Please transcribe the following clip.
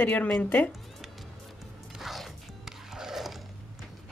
Anteriormente.